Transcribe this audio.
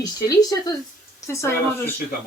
Liście to ty sobie Zaraz możesz. Przeczytam.